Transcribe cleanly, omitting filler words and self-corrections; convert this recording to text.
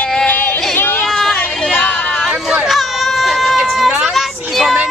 It's nice.